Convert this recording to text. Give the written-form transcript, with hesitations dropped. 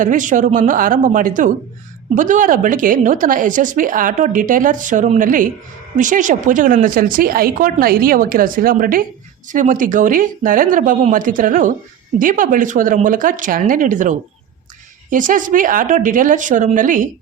Service showroom ಅನ್ನು ಆರಂಭ ಮಾಡಿದ್ದು, ಬುಧವಾರ ಬೆಳಗ್ಗೆ ನೂತನ ಎಸ್ಎಸ್ಬಿ ಆಟೋ ಡಿಟೈಲರ್ ಶೋರೂಮ್ನಲ್ಲಿ ವಿಶೇಷ ಪೂಜೆಗಳನ್ನು ಸಲ್ಲಿಸಿ ಹೈಕೋರ್ಟ್ನ ಹಿರಿಯ ವಕೀಲ ಶ್ರೀರಾಮ್ ರೆಡ್ಡಿ, ಶ್ರೀಮತಿ ಗೌರಿ, ನರೇಂದ್ರ ಬಾಬು ಮತ್ತಿತರರು ದೀಪ ಬೆಳಗಿಸುವುದರ ಮೂಲಕ ಚಾಲನೆ ನೀಡಿದರು. SSB auto ಡಿಟೈಲರ್ ಶೋರೂಮ್ನಲ್ಲಿ.